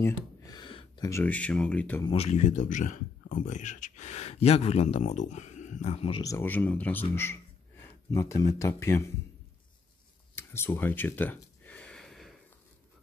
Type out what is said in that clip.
Tak żebyście mogli to możliwie dobrze obejrzeć. Jak wygląda moduł? A może założymy od razu już na tym etapie, słuchajcie, te.